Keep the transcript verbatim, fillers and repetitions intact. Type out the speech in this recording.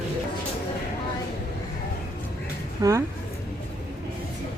Ha?